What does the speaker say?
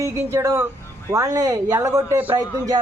పీకించడం, వాళ్ళని ఎల్లగొట్టే ప్రయత్నం.